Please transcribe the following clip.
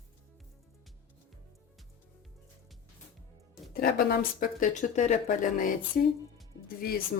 Треба нам спекти 4 паляниці, 2 з